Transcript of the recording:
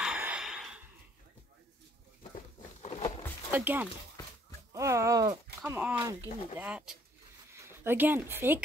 Again. Oh, come on, give me that. Again, fake.